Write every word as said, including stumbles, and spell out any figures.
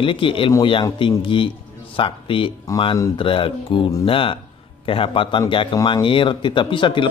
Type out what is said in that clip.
Memiliki ilmu yang tinggi, sakti mandraguna. Kehebatan Ki Ageng Mangir tidak bisa dilepaskan.